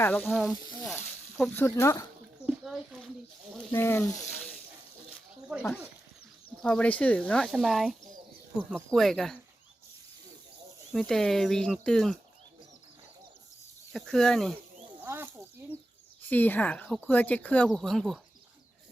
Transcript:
บักหอม ครบชุดเนาะ แม่น พอบ่ได้ซื้อเนาะสบาย ผู้มากล้วยกะ มีแต่วิ่งตึง จะเครือนี่ สี่หาหกเครือเจ็ดเครือผู้เพิ่งผู้